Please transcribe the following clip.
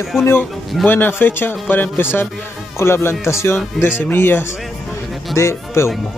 Junio, buena fecha para empezar con la plantación de semillas de peumo.